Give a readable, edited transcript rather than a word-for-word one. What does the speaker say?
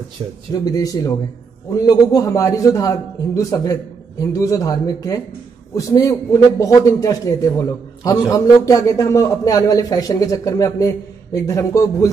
अच्छा। जो विदेशी लोग हैं उन लोगों को हमारी जो हिंदू जो धार्मिक है उसमें उन्हें बहुत इंटरेस्ट लेते हैं वो लोग। हम लोग क्या कहते हैं, हम अपने आने वाले फैशन के चक्कर में अपने एक धर्म को भूल।